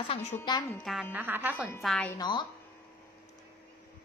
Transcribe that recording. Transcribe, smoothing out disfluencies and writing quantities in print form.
สั่งชุบได้เหมือนกันนะคะ ถ้าสนใจเนาะ